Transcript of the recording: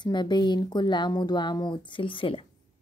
ما بين كل عمود وعمود سلسلة.